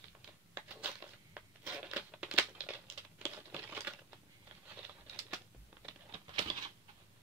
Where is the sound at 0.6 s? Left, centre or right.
Centre.